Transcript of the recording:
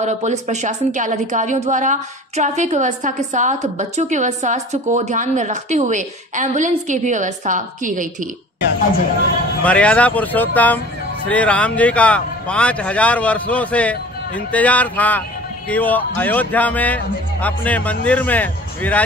और पुलिस प्रशासन के आला अधिकारियों द्वारा ट्रैफिक व्यवस्था के साथ बच्चों के स्वास्थ्य को ध्यान में रखते हुए एम्बुलेंस की भी व्यवस्था की गई थी। मर्यादा पुरुषोत्तम श्री राम जी का 5000 वर्षों से इंतजार था कि वो अयोध्या में अपने मंदिर में विराज।